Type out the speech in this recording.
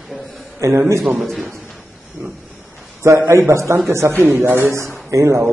En el mismo mes, ¿no? O sea, hay bastantes afinidades en la obra.